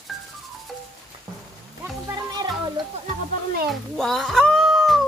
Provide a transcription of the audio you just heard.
Nakaparmer, oh, luto na kaparmer. Wow!